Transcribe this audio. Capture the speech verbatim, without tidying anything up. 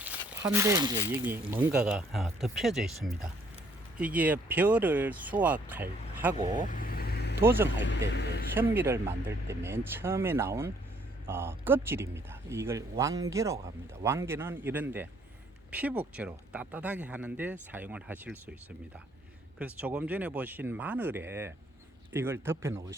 판대 이제 여기 뭔가가 아, 덮여져 있습니다. 이게 벼를 수확하고 도정할 때 이제 현미를 만들 때 맨 처음에 나온 어, 껍질입니다. 이걸 왕개라고 합니다. 왕개는 이런데 피복제로 따뜻하게 하는데 사용을 하실 수 있습니다. 그래서 조금 전에 보신 마늘에 이걸 덮어 놓으.